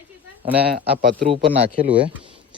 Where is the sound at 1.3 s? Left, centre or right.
Centre.